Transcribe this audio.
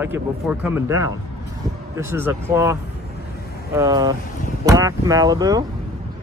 Like it before coming down. This is a cloth black Malibu.